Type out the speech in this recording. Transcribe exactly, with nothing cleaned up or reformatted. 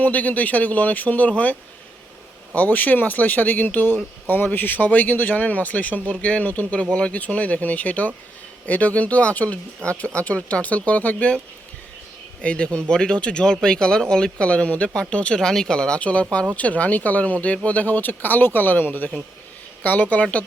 মধ্যে কিন্তু এই শাড়িগুলো অনেক সুন্দর হয়। অবশ্যই মাসলাই শাড়ি কিন্তু কমার বেশি সবাই কিন্তু জানেন, মাসলাই সম্পর্কে নতুন করে বলার কিছু নেই। দেখেন এই শাড়িটাও, এটাও কিন্তু আঁচল আঁচলের টার্সেল করা থাকবে। এই দেখুন বডিটা হচ্ছে জলপাই কালার, অলিভ কালারের মধ্যে, পাড়টা হচ্ছে রানী কালার, আঁচল আর পাড় হচ্ছে রানী কালারের মধ্যে। এরপর দেখা হচ্ছে কালো কালারের মধ্যে। দেখেন কালো কালারটা।